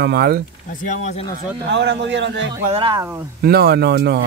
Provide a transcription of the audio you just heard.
Mal. Así vamos a hacer nosotros. Ahora no vieron de cuadrado. No, no, no.